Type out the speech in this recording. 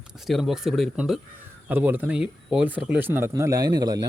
Steering box ഇവിടെ ഇരിപ്പുണ്ട്. അതുപോലെ തന്നെ ഈ ഓയിൽ സർക്കുലേഷൻ നടക്കുന്ന ലൈനുകളെല്ലാം.